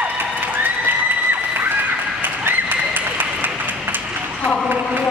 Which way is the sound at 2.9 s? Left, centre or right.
Right.